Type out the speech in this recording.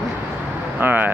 Alright.